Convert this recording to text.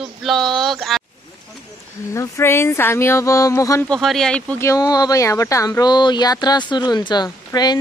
Blog. ल friends, हामी अब मोहन पोखरी आइपुग्यौँ। अब यहाँबाट हाम्रो यात्रा सुरु हुन्छ फ्रेन्ड्स।